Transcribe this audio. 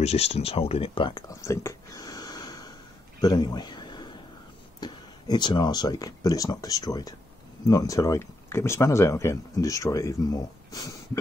Resistance holding it back, I think. But anyway, it's an arseache, but it's not destroyed. Not until I get my spanners out again and destroy it even more.